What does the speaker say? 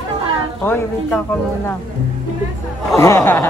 Hoy, wait lang ko muna.